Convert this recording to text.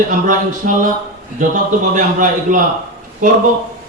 আমরা ইনশাআল্লাহ যথার্থভাবে আমরা এগুলা করব।